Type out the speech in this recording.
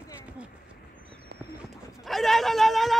Đây đây đây đây.